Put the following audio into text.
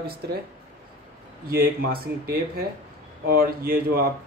इस तरह ये एक मास्किंग टेप है और ये जो आप